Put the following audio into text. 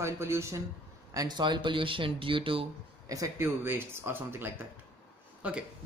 Pollution and soil pollution due to effective wastes or something like that. Okay.